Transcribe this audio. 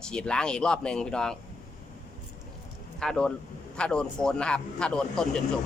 ฉีดล้างอีกรอบหนึ่งพี่น้อง ถ้าโดนโคนนะครับ ถ้าโดนต้นชวนชม